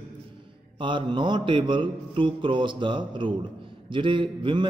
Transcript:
Are not able to cross the road. جیہڑے women.